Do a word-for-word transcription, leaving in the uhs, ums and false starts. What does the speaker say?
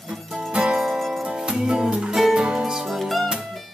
Feeling this way.